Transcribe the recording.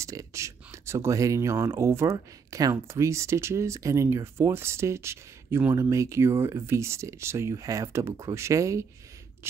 Stitch. So go ahead and yarn over, count 3 stitches, and in your fourth stitch, you want to make your V-stitch. So you have double crochet,